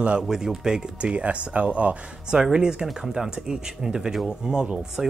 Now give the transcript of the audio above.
With your big DSLR. So it really is going to come down to each individual model. So